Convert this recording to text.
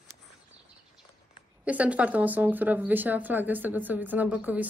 Jestem czwartą osobą, która wywiesiła flagę z tego, co widzę na blokowisku.